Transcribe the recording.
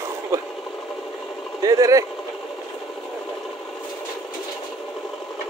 दे दे रे.